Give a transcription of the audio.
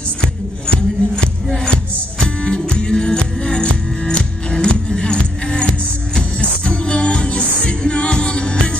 Underneath the grass, you will be another like you. I don't even have to ask. I stumbled on you sitting on a bench.